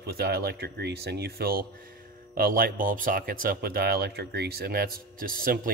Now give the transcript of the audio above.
With dielectric grease, and you fill light bulb sockets up with dielectric grease, and that's just simply